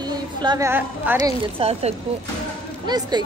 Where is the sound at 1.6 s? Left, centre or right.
Right.